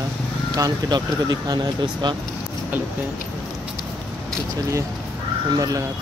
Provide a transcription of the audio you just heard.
कान के डॉक्टर को दिखाना है तो उसका लेते हैं। तो चलिए नंबर लगाते।